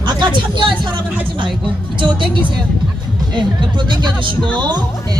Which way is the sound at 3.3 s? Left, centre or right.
Right.